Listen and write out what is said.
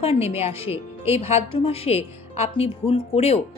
নেমে আসে। এই ভাদ্র মাসে আপনি ভুল করেও